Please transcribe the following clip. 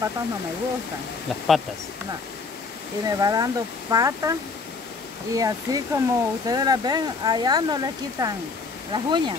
Patas no me gustan. Las patas. No. Y me va dando patas. Y así como ustedes las ven, allá no le quitan las uñas.